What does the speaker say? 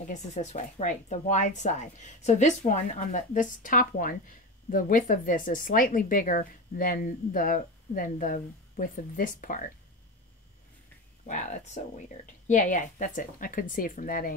I guess it's this way, right? The wide side. So this one on this top one, the width of this is slightly bigger than the width of this part. Wow, that's so weird. Yeah, that's it. I couldn't see it from that angle.